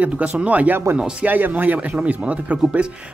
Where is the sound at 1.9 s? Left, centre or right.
Centre.